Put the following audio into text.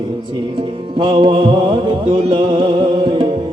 হাওয়ার দোলায়।